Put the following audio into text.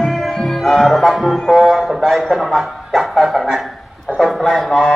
របស់ជូនពរសម្ដែងសិនមាត់ចាប់តែប៉ុណ្ណេះ។ សូមថ្លែងអំណរ។